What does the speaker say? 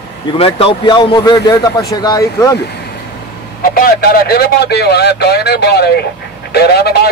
E como é que tá o piau? O novo herdeiro tá pra chegar aí, câmbio? Rapaz, tá naquele modelo, né? Tô indo embora aí. Esperando mais.